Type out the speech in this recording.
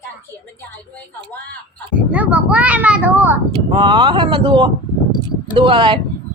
หนูบอกว่าให้มาดู อ๋อ ให้มาดู ดูอะไร